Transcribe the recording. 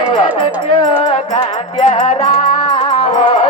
धन्य खंडेराव.